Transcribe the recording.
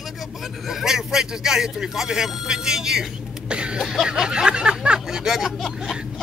Look up under there. But Freight Freight just got here 3. I've been here for 15 years. When you dug it.